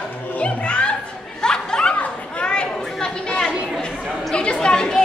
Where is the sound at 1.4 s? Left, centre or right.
Centre.